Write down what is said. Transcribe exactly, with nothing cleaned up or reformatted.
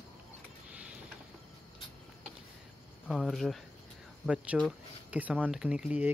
और बच्चों के सामान रखने के लिए।